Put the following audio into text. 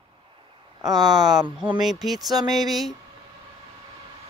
Homemade pizza maybe?